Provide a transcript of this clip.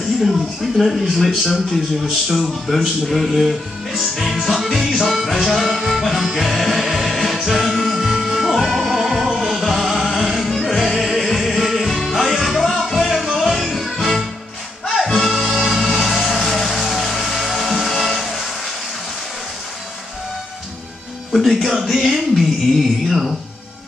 Even in his late 70s, he was still bouncing about there. It's names like these I treasure when I'm getting old and grey. Are you a player, Malone? Hey! But they got the MBE, you know.